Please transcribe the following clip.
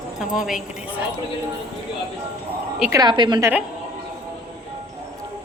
నమో వెంకటేశ. ఇక్కడ ఆపేయమంటారా?